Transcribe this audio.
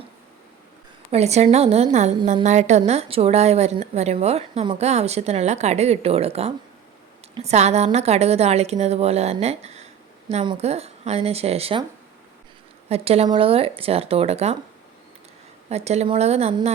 വെളിച്ചെണ്ണ ഒന്ന് നന്നായിട്ടൊന്ന് ചൂടായി വരുമ്പോൾ നമുക്ക് ആവശ്യത്തിനുള്ള കടുക് ഇട്ട് കൊടുക്കാം. സാധാരണ കടുക് താളിക്കുന്നത് പോലെ തന്നെ നമുക്ക് അതിന് ശേഷം വറ്റൽമുളക് ചേർത്ത് കൊടുക്കാം. വറ്റൽമുളക് നന്നായി.